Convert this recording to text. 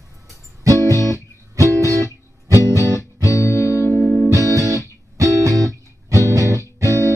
(no speech)